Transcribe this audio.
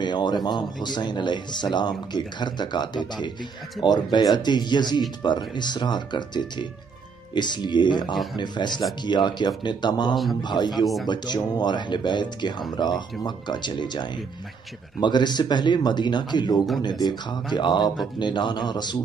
और इमाम हुसैन अलैहिस्सलाम के घर तक आते थे और बैअत यज़ीद पर इसरार करते थे। इसलिए आपने फैसला किया कि अपने तमाम भाइयों, बच्चों और अहले बैत के हमराह मक्का चले जाएं। मगर इससे पहले मदीना के लोगों ने देखा कि आप अपने नाना रसूल।